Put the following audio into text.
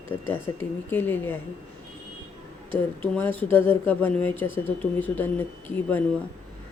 तर त्यासाठी मी केलेली आहे. तर तुम्हालासुद्धा जर का बनवायची असेल तर तुम्हीसुद्धा नक्की बनवा.